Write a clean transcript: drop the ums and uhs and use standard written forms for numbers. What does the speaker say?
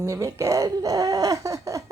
Ni Mikel.